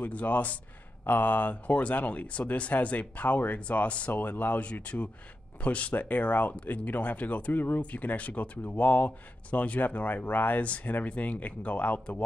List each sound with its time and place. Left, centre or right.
0.0 s speech: left
4.1 s speech: left